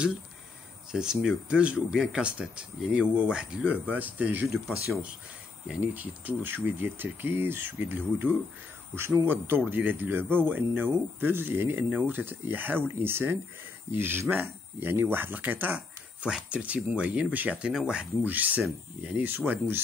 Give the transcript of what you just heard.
تنسميوه puzzle ou bien casse-tête، يعني هو واحد اللعبة، c'est un jeu de patience، يعني تيطلب شوية ديال التركيز، شوية ديال الهدوء. وشنو هو الدور ديال هذه اللعبة؟ هو انه بوزل، يعني انه يحاول الإنسان يجمع يعني واحد القطع في واحد الترتيب معين باش يعطينا واحد المجسم، يعني سواء هذا.